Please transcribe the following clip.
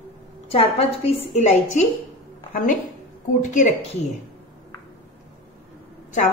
4-5 piece इलायची हमने कूट के रखी है। चावल।